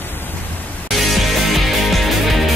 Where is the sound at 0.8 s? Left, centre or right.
Centre.